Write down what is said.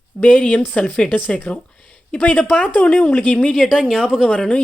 Barium சல்ஃபேட்டை சேர்க்குறோம். இப்போ இதை பார்த்த உடனே உங்களுக்கு இமீடியட்டாக ஞாபகம் வரணும்.